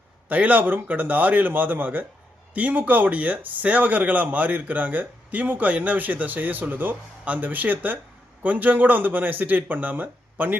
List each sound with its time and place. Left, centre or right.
0.3 s speech: right